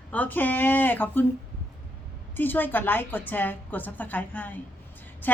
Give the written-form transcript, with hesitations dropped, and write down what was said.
โอเค ขอบคุณ ที่ช่วยกดไลค์ กดแชร์ กด Subscribe ให้